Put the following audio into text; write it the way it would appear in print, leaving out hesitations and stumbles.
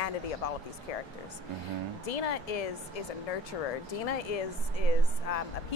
Of all of these characters. Deena is a nurturer. Deena is a